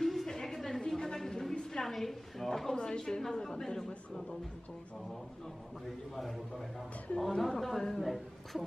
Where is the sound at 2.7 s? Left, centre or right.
Left.